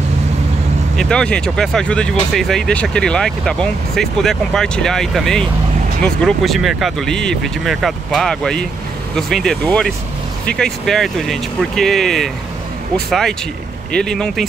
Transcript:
Então, gente, eu peço a ajuda de vocês aí, deixa aquele like, tá bom? Se vocês puderem compartilhar aí também nos grupos de Mercado Livre, de Mercado Pago aí, dos vendedores. Fica esperto, gente, porque o site, ele não tem